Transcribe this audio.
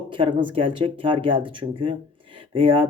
Karınız gelecek. Kar geldi çünkü. Veya